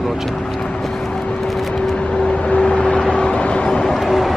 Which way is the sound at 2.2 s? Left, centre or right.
Left.